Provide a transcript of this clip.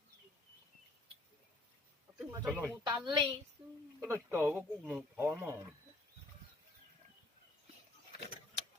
Twg mas tso yus mus tas li xwb. Koj noj tsis tau koj kuj mus thov mog.